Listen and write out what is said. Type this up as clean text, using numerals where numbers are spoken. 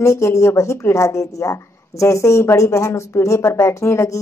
के लिए वही पीढ़ा दे दिया। जैसे ही बड़ी बहन उस पीढ़े पर बैठने लगी।